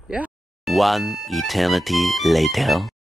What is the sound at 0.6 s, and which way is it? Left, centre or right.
Speech, centre.